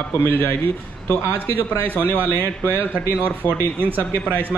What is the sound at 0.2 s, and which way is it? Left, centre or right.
Speech, left.